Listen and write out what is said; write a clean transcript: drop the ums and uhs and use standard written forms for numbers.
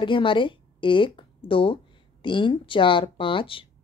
गए हमारे 1 2 3 4 5।